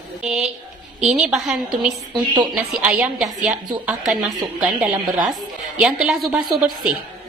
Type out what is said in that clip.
Ini bahan tumis untuk nasi ayam dah siap. Zu akan masukkan dalam beras yang telah Zu basuh bersih.